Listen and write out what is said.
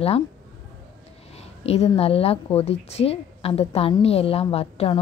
இது நல்லா கொதித்து அந்த தண்ணி எல்லாம் வற்றணும்.